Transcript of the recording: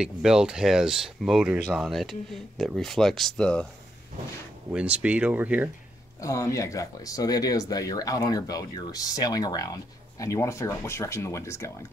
Belt has motors on it that reflects the wind speed over here. Yeah, exactly. So the idea is that you're out on your boat, you're sailing around, and you want to figure out which direction the wind is going.